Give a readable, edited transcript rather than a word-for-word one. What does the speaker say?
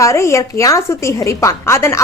இயற்கையான சுத்திகரிப்பான். அதன்